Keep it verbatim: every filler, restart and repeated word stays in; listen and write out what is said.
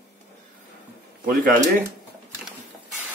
Πολύ καλή.